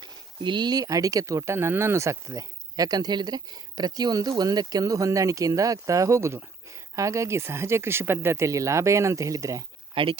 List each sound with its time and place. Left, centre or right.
0.0 s speech: right
9.9 s speech: right